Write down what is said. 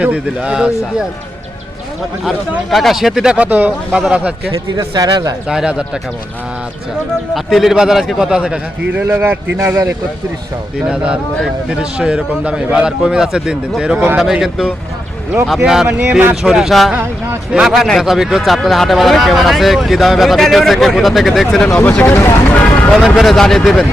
দিয়ে দিল। আচ্ছা, আর কাকা সেতিটা কত বাজার আছে আজকে? সেতিটা 4000। 4000 টাকা মন। আচ্ছা, আর তিলের বাজার আজকে কত আছে কাকা? তিল হলো 3100। 3100 এরকম দামে বাজার কমে যাচ্ছে দিন দিন। তো এরকম দামে কিন্তু আপনার তিল সরিষা বেচা বিক্রি হচ্ছে। আপনাদের হাটে বাজারে কেমন আছে, কি দামে বেচা বিক্রি হচ্ছে, কে কোথা থেকে দেখছিলেন অবশ্যই কিন্তু কমেন্ট করে জানিয়ে দেবেন।